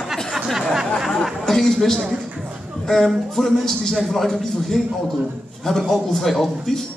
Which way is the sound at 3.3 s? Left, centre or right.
Centre.